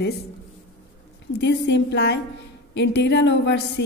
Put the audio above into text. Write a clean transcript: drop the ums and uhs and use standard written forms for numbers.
This imply integral over C.